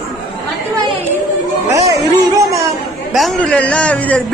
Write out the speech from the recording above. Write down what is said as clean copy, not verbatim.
20 ரூபாமா. பெங்களூர்ல எல்லா வித.